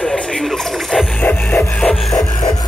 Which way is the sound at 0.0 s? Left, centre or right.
Centre.